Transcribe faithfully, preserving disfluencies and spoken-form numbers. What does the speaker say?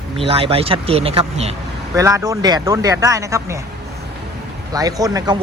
มีลายใบชัดเจนนะครับเนี่ยเวลาโดนแดดโดนแดดได้นะครับเนี่ย หลายคนนะกังวล